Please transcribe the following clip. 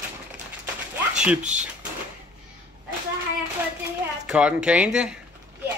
Ja. Chips. Og så har jeg fået det her. Cotton candy. Ja.